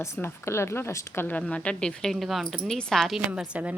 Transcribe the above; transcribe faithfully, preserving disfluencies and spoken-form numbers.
Snuff కలర్లో rust colour అనమాట. డిఫరెంట్గా ఉంటుంది. Sari number seven.